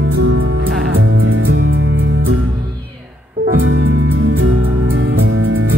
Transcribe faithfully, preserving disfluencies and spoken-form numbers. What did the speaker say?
(no speech)